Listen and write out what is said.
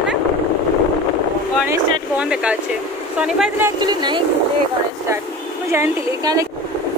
ନା? ଗଣେଶ ଚାଟ୍ ବନ୍ଦ ଏକା ଅଛେ। ଶନିବାର ଦିନ ଆକ୍ଚୁଆଲି ନାଇଁ ଖୁଲେ ଗଣେଶ ଚାଟ୍, ମୁଇଁ ଜାଣିଥିଲି। କାଏଁ।